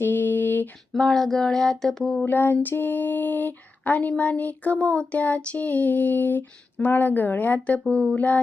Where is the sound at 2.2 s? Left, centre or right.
Left.